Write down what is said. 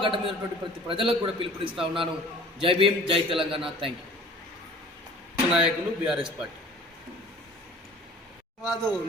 గడ్డ మీద ఉన్నటువంటి ప్రతి ప్రజలకు కూడా పిలుపునిస్తా ఉన్నాను. జై భీమ్, జై తెలంగాణ. Thank you. నాయకులు, బీఆర్ఎస్ పార్టీ. కాదు.